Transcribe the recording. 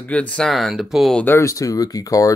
A good sign to pull those two rookie cards.